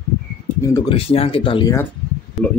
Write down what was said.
Ini untuk wristnya kita lihat.